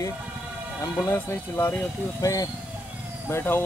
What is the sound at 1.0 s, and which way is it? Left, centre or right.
Speech, left.